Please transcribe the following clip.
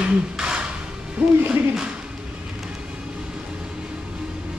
Oh, you're gonna get it.